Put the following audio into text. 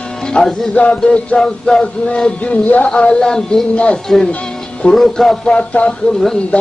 Aziz abi çal sazını, dünya alem dinlesin. Kuru kafa takımında.